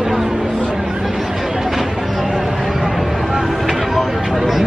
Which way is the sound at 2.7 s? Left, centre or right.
Centre.